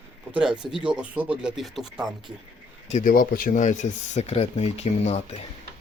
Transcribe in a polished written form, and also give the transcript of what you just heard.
Повторяю, це відео особо для тих, хто в танки. Ці дива починаються з секретної кімнати.